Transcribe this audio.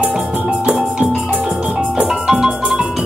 (no speech)